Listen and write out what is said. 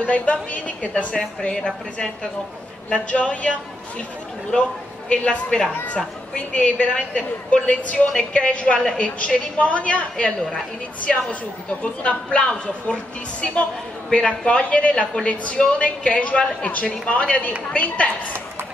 Dai bambini che da sempre rappresentano la gioia, il futuro e la speranza. Quindi veramente collezione casual e cerimonia. E allora iniziamo subito con un applauso fortissimo per accogliere la collezione casual e cerimonia di Printex.